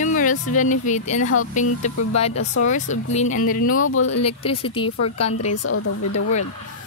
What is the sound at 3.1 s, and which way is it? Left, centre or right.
Speech, left.